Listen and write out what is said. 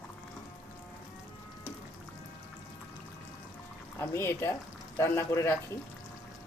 আমি এটা রান্না করে রাখি।